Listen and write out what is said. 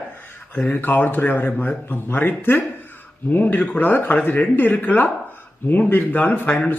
அதனை காவல்துறை அவரை மறித்து 3 இருக்கக்கூடாது, கடைசி 2 இருக்கலாம், 3 இருந்தாலும் ஃபைன்.